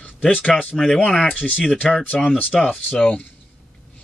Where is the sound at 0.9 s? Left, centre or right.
Centre.